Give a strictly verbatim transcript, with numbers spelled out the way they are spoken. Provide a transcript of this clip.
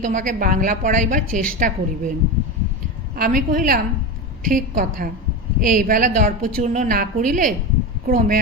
তোমাকে বাংলা পড়াইবার চেষ্টা করিবেন। আমি কহিলাম, ঠিক কথা, এই বেলা দর্পচূর্ণ না করিলে ক্রমে।